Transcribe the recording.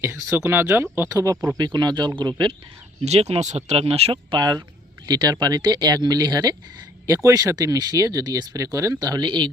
hexaconazole অথবা propiconazole গ্রুপের যে কোনো ছত্রাকনাশক পার লিটার পানিতে 1 মিলি হারে একই সাথে মিশিয়ে যদি স্প্রে করেন, তাহলে এই